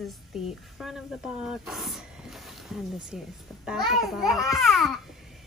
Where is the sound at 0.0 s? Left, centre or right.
Centre.